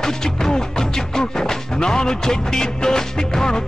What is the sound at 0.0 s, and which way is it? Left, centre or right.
Speech, centre.